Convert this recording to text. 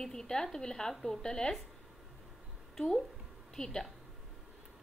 Theta, तो will have total as 2 theta.